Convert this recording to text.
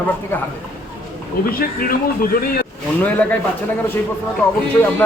থেকে হারবে। অভিষেক তৃণমূল দুজনেই। অন্য এলাকায় পাচ্ছে না কেন সেই প্রশ্নটা তো অবশ্যই আপনার।